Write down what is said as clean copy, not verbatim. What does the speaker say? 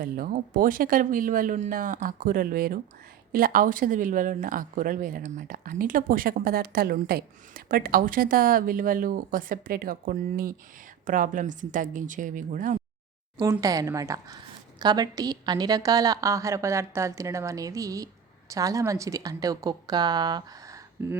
పోషక విలువలున్న ఆకుకూరలు వేరు, ఇలా ఔషధ విలువలు ఉన్న ఆకుకూరలు వేరు అనమాట. అన్నిట్లో పోషక పదార్థాలు ఉంటాయి, బట్ ఔషధ విలువలు ఒక సెపరేట్గా కొన్ని ప్రాబ్లమ్స్ని తగ్గించేవి కూడా ఉంటాయన్నమాట. కాబట్టి అన్ని రకాల ఆహార పదార్థాలు తినడం అనేది చాలా మంచిది. అంటే ఒక్కొక్క.